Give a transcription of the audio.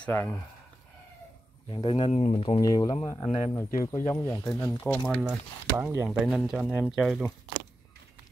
Sần vàng Tây Ninh mình còn nhiều lắm á, anh em nào chưa có giống vàng Tây Ninh comment lên, bán vàng Tây Ninh cho anh em chơi luôn.